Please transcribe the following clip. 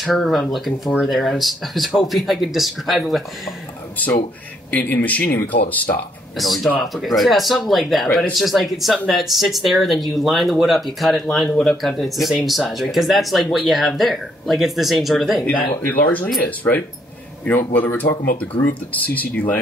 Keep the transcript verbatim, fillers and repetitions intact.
Term I'm looking for there. I was I was hoping I could describe it with. So in, in machining, we call it a stop. You A know, stop. Okay. Right. Yeah, something like that. Right. But it's just like it's something that sits there, and then you line the wood up, you cut it, line the wood up, cut it, and it's the Yep. same size, right? Because that's like what you have there. Like it's the same sort of thing. That, It, it largely is, right? You know, whether we're talking about the groove that the C C D